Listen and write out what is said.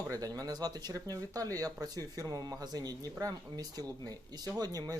Добрий день, мене звати Черепньов Віталій, я працюю в фірмовому магазині Дніпрем у місті Лубни. І сьогодні ми